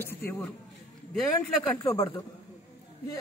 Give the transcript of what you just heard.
పరిస్థితి ఊరు దేంట్లో కంట్లో పడదు.